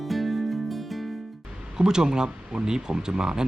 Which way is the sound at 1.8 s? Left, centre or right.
Right.